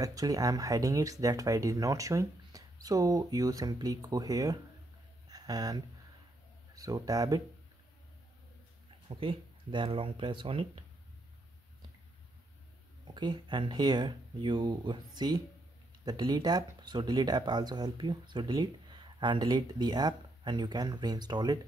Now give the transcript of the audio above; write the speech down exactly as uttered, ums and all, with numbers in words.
Actually I am hiding it, that's why it is not showing. So you simply go here and so tab it, okay, then long press on it, okay, and here you see the delete app. So delete app also help you. So delete and delete the app, and you can reinstall it.